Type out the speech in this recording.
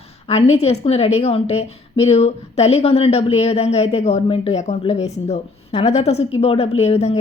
అన్నీ చేసుకుని రెడీగా ఉంటే మీరు తల్లికి వందనం డబ్బులు ఏ విధంగా అయితే గవర్నమెంట్ అకౌంట్లో వేసిందో, అన్నదాత సుఖీభవ డబ్బులు ఏ విధంగా.